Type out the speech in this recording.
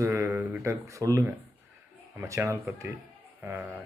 கிட்ட சொல்லுங்கள் நம்ம சேனல் பற்றி.